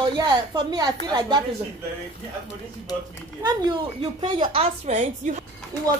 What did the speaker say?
Yeah, for me, I feel like that is Accommodation brought me here. When you pay your house rent, you it was.